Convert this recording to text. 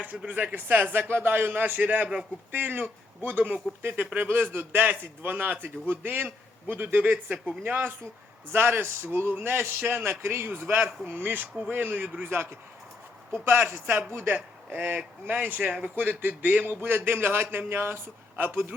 Що, друзяки, все, закладаю наші ребра в коптильню. Будемо коптити приблизно 10-12 годин. Буду дивитися по м'ясу. Зараз головне ще накрию зверху мішковиною, друзяки. По-перше, це буде менше виходити диму, буде дим лягати на м'ясо. А по-друге,